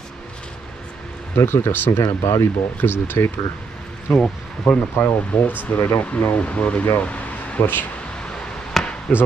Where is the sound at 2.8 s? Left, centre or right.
Left.